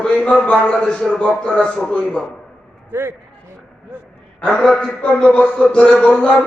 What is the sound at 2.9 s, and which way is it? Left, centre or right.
Speech, right.